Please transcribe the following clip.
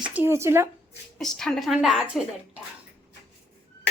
বৃষ্টি হয়েছিল, বেশ ঠান্ডা ঠান্ডা আছে ওয়েদারটা।